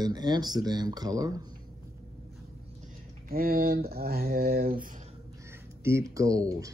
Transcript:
An Amsterdam color. And I have deep gold.